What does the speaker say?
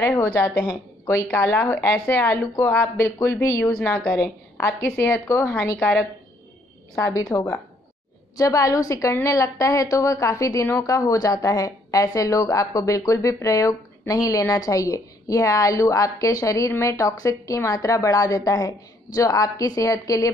हो जाते हैं। कोई काला हो, ऐसे आलू को आप बिल्कुल भी यूज़ ना करें, आपकी सेहत को हानिकारक साबित होगा। जब आलू सिकुड़ने लगता है तो वह काफ़ी दिनों का हो जाता है। ऐसे लोग आपको बिल्कुल भी प्रयोग नहीं लेना चाहिए। यह आलू आपके शरीर में टॉक्सिक की मात्रा बढ़ा देता है, जो आपकी सेहत के लिए।